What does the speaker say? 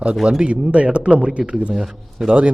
அது வந்து இந்த இடத்துல முறுக்கிட்டு இருக்குதுங்க. அதாவது.